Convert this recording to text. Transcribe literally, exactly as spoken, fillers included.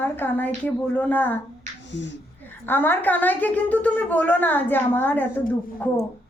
কানাইকে বলো না, আমার কানাইকে কিন্তু তুমি বলো না যে আমার এত দুঃখ।